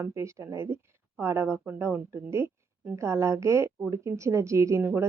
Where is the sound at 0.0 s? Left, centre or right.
Right.